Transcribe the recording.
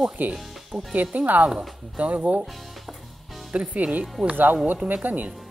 Por quê? Porque tem lava. Então eu vou preferir usar o outro mecanismo.